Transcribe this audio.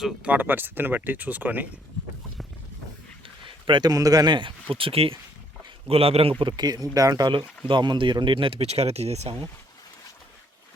తోట పరిస్థితిని బట్టి చూసుకొని ఇప్పుడైతే ముందుగానే పుచ్చుకి, గులాబీ రంగు పురుగుకి డాంటాలు, దోమందు ఈ రెండింటిని అయితే పిచికారీ అయితే చేసాము.